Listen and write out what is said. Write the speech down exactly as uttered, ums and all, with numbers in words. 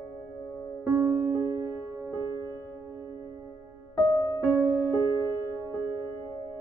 (no speech)